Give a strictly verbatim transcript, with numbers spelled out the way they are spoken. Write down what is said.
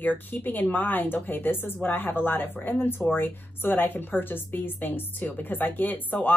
You're keeping in mind, okay, this is what I have allotted for inventory so that I can purchase these things too, because I get so